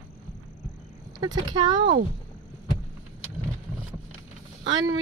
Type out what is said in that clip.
That's a cow. Unreal.